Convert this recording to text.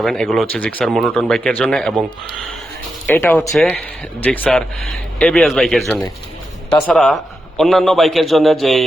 এগুলো হচ্ছে Gixxer monotone বাইকের জন্য এবং এটা হচ্ছে জিক্সার এবিএস বাইকের জন্য। তাছাড়া অন্যান্য বাইকের জন্য যে